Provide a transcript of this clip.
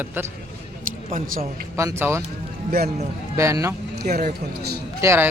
70. 55. 55. 92. 92. 13 29. 13.